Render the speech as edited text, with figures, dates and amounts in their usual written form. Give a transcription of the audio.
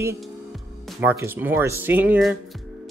Marcus Morris Sr.